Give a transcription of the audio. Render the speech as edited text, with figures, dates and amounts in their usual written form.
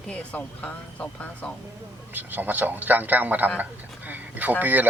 ที่ 2002 2002 จ้างมาทำนะ Il faut payer.